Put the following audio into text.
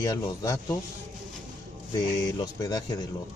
Los datos del hospedaje del hotel.